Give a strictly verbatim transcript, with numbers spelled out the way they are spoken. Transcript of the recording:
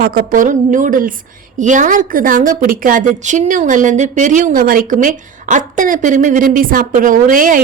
பார்க்க போகிறோம் நூடுல்ஸ். யாருக்கு தாங்க பிடிக்காது? சின்னவங்கலேருந்து பெரியவங்க வரைக்குமே அத்தனை பேருமே விரும்பி சாப்பிட்ற ஒரே.